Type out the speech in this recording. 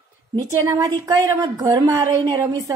નીચેનામાંથી કઈ રમત ઘરમાં રહીને રમી?